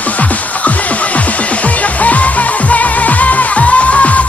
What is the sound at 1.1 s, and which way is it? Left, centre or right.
Music, left.